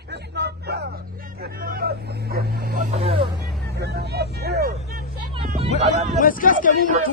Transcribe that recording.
It's not fair. Kidnap us here. Kidnap us here. Mwesikasike.